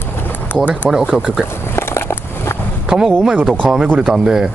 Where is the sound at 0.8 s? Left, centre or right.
Right.